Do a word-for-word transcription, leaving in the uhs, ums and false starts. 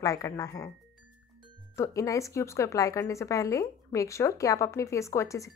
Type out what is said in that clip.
Apply करना है। तो इन आइस क्यूब्स को अप्लाई करने से पहले मेक श्योर कि आप अपने फेस को अच्छे से।